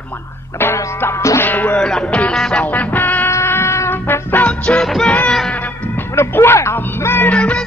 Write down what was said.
Man. The man stop telling the world and kill sound. Sound trooper. I murder.